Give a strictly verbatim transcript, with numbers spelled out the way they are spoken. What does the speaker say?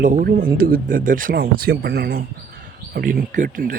எல்லோரும் வந்து இந்த தரிசனம் அவசியம் பண்ணணும் அப்படின்னு கேட்டுண்டு.